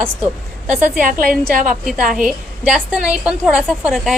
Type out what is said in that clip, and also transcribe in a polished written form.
असतो. तसंच या क्लायंटच्या बाबतीत आहे, जास्त नाही पण थोडासा फरक आहे.